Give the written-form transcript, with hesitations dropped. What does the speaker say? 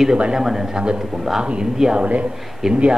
இது வல்லமன்னன் சங்கத்துக்கு உண்டு. ஆக இந்தியாவில்.